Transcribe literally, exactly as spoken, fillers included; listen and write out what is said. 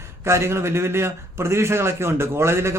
കാര്യങ്ങൾ, വലിയ വലിയ പ്രതീക്ഷകളൊക്കെ ഉണ്ട്. കോളേജിലൊക്കെ.